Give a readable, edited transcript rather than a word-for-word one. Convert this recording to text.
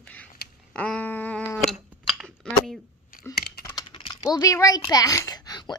We'll be right back.